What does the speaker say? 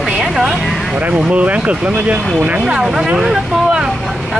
Mẻ nữa. Ở đây mùa mưa bán cực lắm đó chứ, mùa nắng. Đúng rồi, nó nắng nó mưa.